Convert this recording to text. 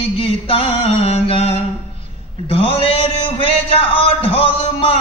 गीतांगा ढोलेर भेजा ढोल।